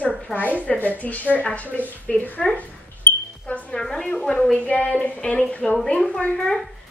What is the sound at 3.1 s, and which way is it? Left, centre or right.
Music, left.